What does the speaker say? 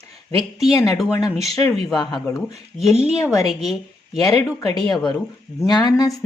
ವ್ಯಕ್ತಿಯ ನಡುವಣ ಮಿಶ್ರ ವಿವಾಹಗಳು ಎಲ್ಲಿಯವರೆಗೆ ಎರಡು ಕಡೆಯವರು ಜ್ಞಾನ.